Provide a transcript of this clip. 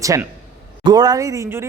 গোড়ালির ইনজুরি।